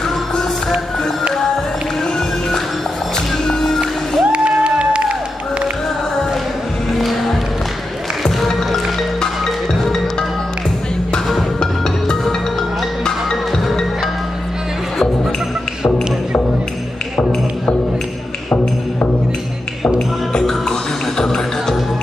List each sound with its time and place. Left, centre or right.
3.6 s music: centre
4.3 s a sound: right
6.9 s music: centre
11.6 s music: left
21.2 s music: centre